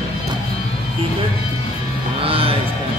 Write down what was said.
Keep it. Nice.